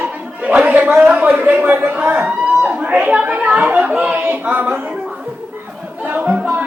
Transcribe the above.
ปล่อยเด็กมาแล้วปล่อยเด็กมาเด็กมา มา